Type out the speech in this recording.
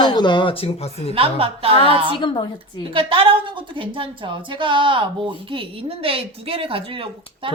하는구나. 지금 봤으니까. 난 봤다. 아, 지금 보셨지. 그러니까 따라오는 것도 괜찮죠. 제가 뭐 이게 있는데 두 개를 가지려고.